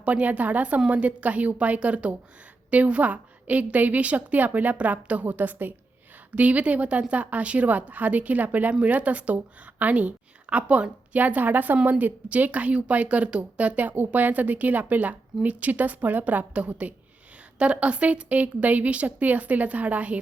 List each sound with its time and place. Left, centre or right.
0.0 s a woman's voice: right
6.3 s a woman's voice: right